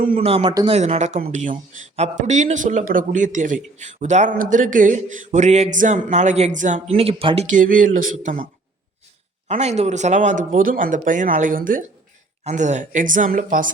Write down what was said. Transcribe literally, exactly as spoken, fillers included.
விரும்புனா மட்டும்தான் இது நடக்க முடியும் அப்படின்னு சொல்லப்படக்கூடிய தேவை. உதாரணத்திற்கு ஒரு எக்ஸாம், நாளைக்கு எக்ஸாம், இன்றைக்கி படிக்கவே இல்லை சுத்தமாக. ஆனால் இந்த ஒரு செலவாத்து போதும், அந்த பையன் நாளைக்கு வந்து அந்த எக்ஸாமில் பாஸ்.